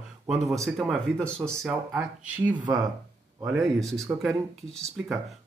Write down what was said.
Quando você tem uma vida social ativa, olha isso, isso que eu quero te explicar.